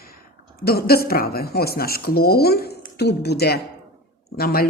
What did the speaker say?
До справи. Ось наш клоун. Тут буде намальовано.